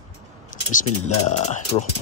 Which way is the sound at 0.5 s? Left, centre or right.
Left.